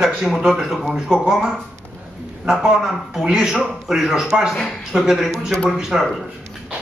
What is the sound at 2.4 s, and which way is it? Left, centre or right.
A man's voice, centre.